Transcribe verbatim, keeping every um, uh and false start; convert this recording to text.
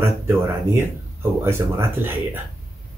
الدورانية أو أيزومرات الهيئة.